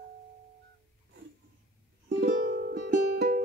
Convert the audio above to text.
(no speech)